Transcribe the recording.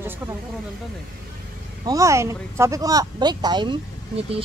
Diyos ko, Yung crew nandun eh. Oo nga eh. Sabi ko nga, break time. Ngiti.